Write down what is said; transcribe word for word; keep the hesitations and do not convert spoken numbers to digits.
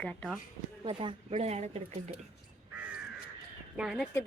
കേട്ടോ. അതാ ഇവിടെ ഒരാൾ കിടക്കുന്നുണ്ട്. ഞാനൊക്കെ.